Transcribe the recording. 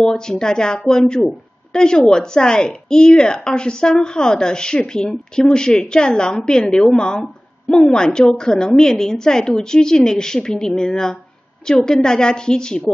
请大家关注。但是我在1月23号的视频，题目是"战狼变流氓，孟晚舟可能面临再度拘禁"那个视频里面呢，就跟大家提起过。